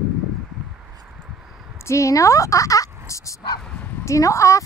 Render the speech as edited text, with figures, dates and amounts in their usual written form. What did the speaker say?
Dino, Dino off.